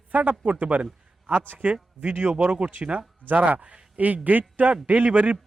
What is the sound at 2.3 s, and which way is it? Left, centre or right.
Speech, right.